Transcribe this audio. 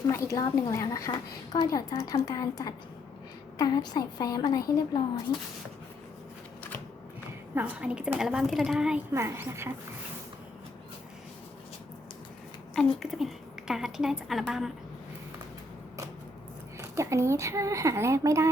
มาอีกรอบหนึ่งแล้วนะคะ ก็เดี๋ยวจะทำการจัด การ์ดใส่แฟ้มอะไรให้เรียบร้อย เนาะอันนี้ก็จะเป็นอัลบั้มที่เราได้มานะคะ อันนี้ก็จะเป็นการ์ดที่ได้จากอัลบั้ม เดี๋ยวอันนี้ถ้าหาแลกไม่ได้